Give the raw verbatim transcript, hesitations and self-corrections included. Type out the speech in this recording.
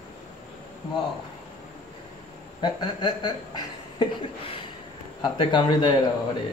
হাতে কামড়ে দেয় এরা, বাবারে।